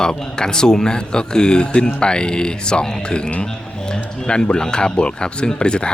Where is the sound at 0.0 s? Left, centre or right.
Centre.